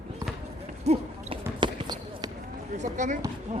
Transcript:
싹 가능?